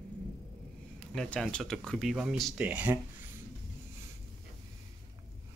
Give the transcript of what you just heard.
ひなちゃん、ちょっと首輪見して。